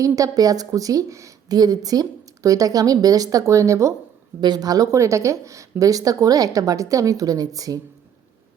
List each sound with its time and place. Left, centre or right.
0.0 s a woman's voice: right
1.5 s a woman's voice: right
4.4 s speech: right
4.9 s a woman's voice: right